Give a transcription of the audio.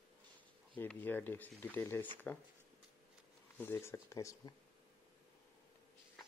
ये दिया डिटेल है इसका, देख सकते हैं इसमें।